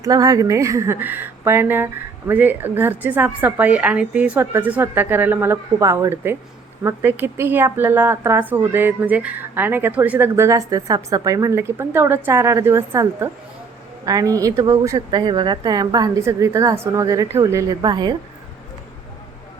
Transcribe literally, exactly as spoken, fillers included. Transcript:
भाग नाही, पण म्हणजे घरची साफसफाई आणि ती स्वतःची स्वतः करायला मला खूप आवडते. मग ते कितीही आपल्याला त्रास होऊ देत, म्हणजे नाही का थोडीशी दगदग असते साफसफाई म्हणलं की, पण तेवढं चार आठ दिवस चालतं. आणि इथं बघू शकता, हे बघा, त्या भांडी सगळी इथं घासून वगैरे ठेवलेली आहेत बाहेर.